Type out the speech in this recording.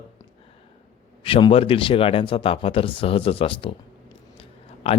100-150 गाड्यांचा ताफा तर सहजच असतो. आणि.